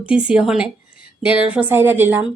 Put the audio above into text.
দিছি ওখানে, ঢেঁড়সও ছাইরা দিলাম।